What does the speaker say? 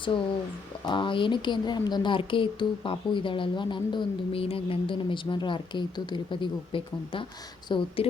So ಏನಕ್ಕೆ ಅಂದರೆ ನಮ್ಮದೊಂದು ಹರಕೆ ಇತ್ತು, ಪಾಪು ಇದ್ದಾಳಲ್ವ, ನಂದು ಒಂದು ಮೇಯ್ನಾಗಿ ನಂದು ನಮ್ಮ ಯಜಮಾನ್ರ ಹರಕೆ ಇತ್ತು ತಿರುಪತಿಗೆ ಹೋಗಬೇಕು ಅಂತ. ಸೊ.